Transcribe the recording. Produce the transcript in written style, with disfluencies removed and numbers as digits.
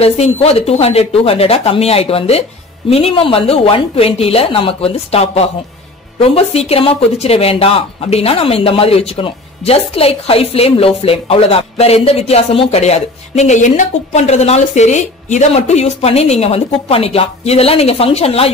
ட்ரெஸ்ஸிங்க்கும் அது 200 200 கம்மியாயிட்டு வந்து மினிமம் வந்து 120ல நமக்கு வந்து ஸ்டாப் ஆகும். ரொம்ப சீக்கிரமா கொதிச்சிட வேண்டாம் அப்படின்னா நம்ம இந்த மாதிரி வச்சுக்கணும். Just like high flame low flame, அவ்வளவுதான், வேற எந்த வித்தியாசமும் கிடையாது. நீங்க என்ன குக் பண்றதுனாலும் சரி இதை மட்டும் யூஸ் பண்ணி நீங்க வந்து குக் பண்ணிக்கலாம். இதெல்லாம் நீங்க ஃபங்க்ஷன்லாம்.